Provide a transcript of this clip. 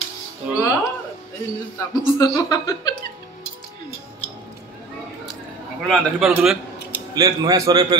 ଆପଣମାନେ ଦେଖିପାରୁଥିବେ, ପ୍ଲେଟ୍ ନୁହେଁ ସରେ ଫେର୍।